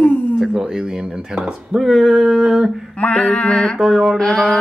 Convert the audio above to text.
It's like little alien antennas. Take me to your leader.